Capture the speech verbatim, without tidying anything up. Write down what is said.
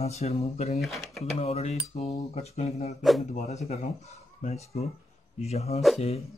यहाँ से रिमूव करेंगे, क्योंकि मैं ऑलरेडी इसको कर चुका हूँ, लेकिन अगर मैं दोबारा से कर रहा हूँ, मैं इसको यहाँ से।